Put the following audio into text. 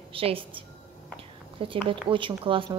6. Кстати, ребят, очень классно.